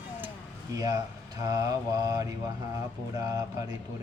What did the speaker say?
ยะถาวาริวะหาปูรา ปะริปูเร